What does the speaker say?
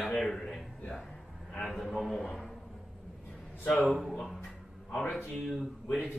Very rare. Yeah. And the normal one. So, where did you